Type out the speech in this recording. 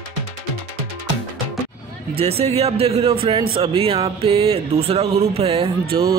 जैसे कि आप देख रहे हो फ्रेंड्स, अभी यहाँ पे दूसरा ग्रुप है जो